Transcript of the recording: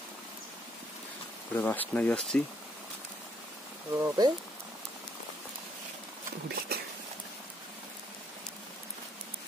ଗୋଟେ ବାସ୍ନା ବି ଆସୁଛି।